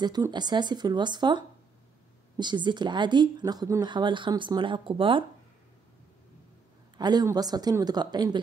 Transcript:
زيتون أساسي في الوصفة، مش الزيت العادي. هناخد منه حوالي 5 ملاعق كبار، عليهم بصلتين متقطعين.